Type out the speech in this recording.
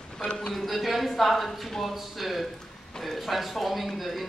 But the journey started towards transforming the